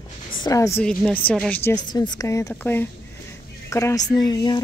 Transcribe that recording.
Сразу видно все рождественское такое. Красное,